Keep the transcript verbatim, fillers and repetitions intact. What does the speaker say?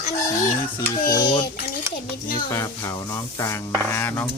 อันนี้ ซีฟู้ด อันนี้เผ็ดนิดหน่อย นี่ปลาเผาน้องตังนะฮะน้อง